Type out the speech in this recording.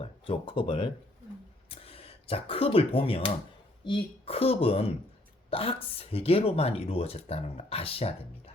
저 컵을. 자, 컵을 보면 이 컵은 딱 세 개로만 이루어졌다는 걸 아셔야 됩니다.